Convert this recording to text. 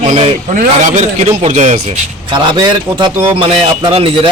মানে খারাপের কিরম পর্যায়ে আছে? খারাপের কথা তো মানে আপনারা নিজেরা।